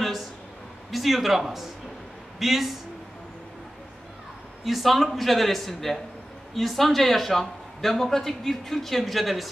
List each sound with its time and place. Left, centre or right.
0.0 s a sound: centre
0.9 s speech: centre
4.6 s speech: centre